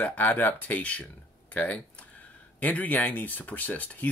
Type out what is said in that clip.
Adaptation, okay? Andrew Yang needs to persist.